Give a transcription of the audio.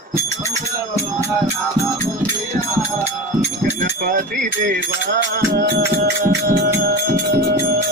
Ganapati Deva.